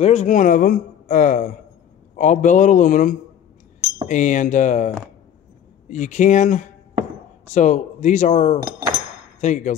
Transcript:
There's one of them, all billet aluminum, and you can, so these are, I think it goes